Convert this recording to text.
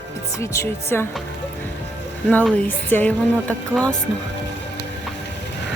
Підсвічується на листя, і воно так класно.